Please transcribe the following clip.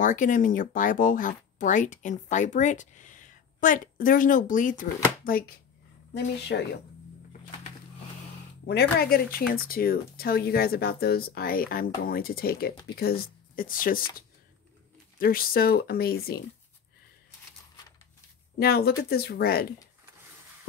Marking them in your Bible, how bright and vibrant, but there's no bleed through. Like, let me show you. Whenever I get a chance to tell you guys about those, I'm going to take it because it's just, they're so amazing. Now look at this red.